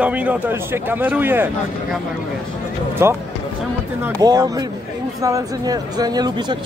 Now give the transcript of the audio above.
Domino to już się kameruje. Nogi kamerujesz. Co? Czemu ty nogi Bo kamerujesz? Uznałem, że nie lubisz, jak